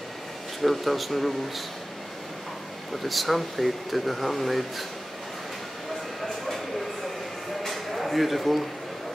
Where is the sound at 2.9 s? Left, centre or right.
Centre.